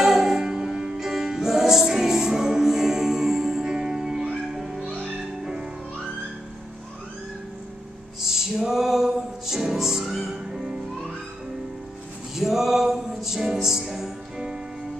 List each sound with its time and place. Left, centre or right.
0.0 s music: centre
8.2 s music: centre
12.4 s music: centre